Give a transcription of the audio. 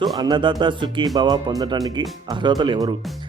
So Annadata Sukhibhava పొందడానికి అర్హతలు ఎవరు?